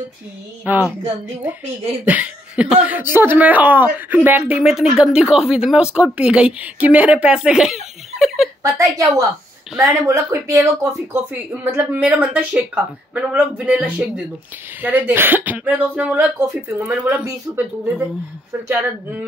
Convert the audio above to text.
थी हाँ। गंदी, वो पी गई। सच में हाँ, मैकडी में इतनी गंदी कॉफी थी, मैं उसको पी गई कि मेरे पैसे गए। पता है क्या हुआ, मैंने बोला कोई पिएगा कॉफी, कॉफी मतलब मेरा मन था शेक का, मैंने बोला वेनिला शेक दे दो, कह रहे दे। मेरे दोस्त ने बोला कॉफी पीऊंगा, मैंने बोला 20 रुपए तू दे दे, फिर कह रहा।